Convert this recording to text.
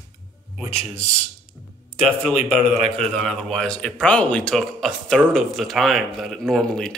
Which is definitely better than I could have done otherwise. It probably took a third of the time that it normally